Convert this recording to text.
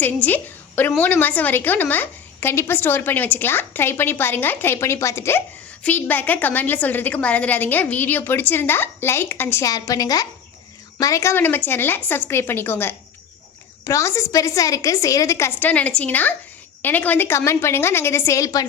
செஞ்சு ஒரு 3 மாதம் வரைக்கும் நம்ம கண்டிப்பாக ஸ்டோர் பண்ணி வச்சுக்கலாம். ட்ரை பண்ணி பாருங்கள். ட்ரை பண்ணி பார்த்துட்டு ஃபீட்பேக்கை கமெண்ட்டில் சொல்கிறதுக்கு மறந்துடாதீங்க. வீடியோ பிடிச்சிருந்தா like and share பண்ணுங்கள். மறக்காமல் நம்ம சேனலை சப்ஸ்கிரைப் பண்ணிக்கோங்க. ப்ராசஸ் பெருசாக இருக்குது, செய்கிறது கஷ்டம்னு நினச்சிங்கன்னா எனக்கு வந்து கமெண்ட் பண்ணுங்கள். நாங்கள் இதை சேல் பண்ணுறோம்.